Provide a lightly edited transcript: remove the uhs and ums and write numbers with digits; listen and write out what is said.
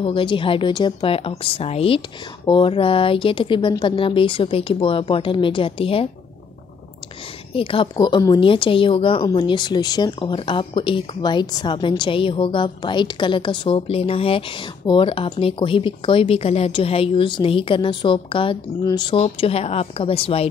होगा जी hydrogen peroxide, और ये तकरीबन 15-20 रुपए की बॉटल मिल जाती है। एक आपको अमोनिया चाहिए होगा, अमोनिया सोल्यूशन, और आपको एक वाइट साबुन चाहिए होगा। वाइट कलर का सोप लेना है और आपने कोई भी कलर जो है यूज़ नहीं करना सोप का। सोप जो है आपका बस वाइट।